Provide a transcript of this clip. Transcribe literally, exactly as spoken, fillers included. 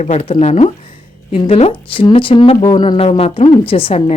పడుతున్నాను. ఇందులో చిన్న చిన్న బోన్ ఉన్నవి మాత్రం ఉంచేసాను నేను.